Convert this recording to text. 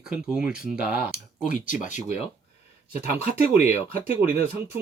큰 도움을 준다. 꼭 잊지 마시고요. 자, 다음 카테고리예요. 카테고리는 상품.